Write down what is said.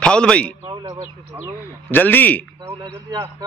Foul भाई, जल्दी।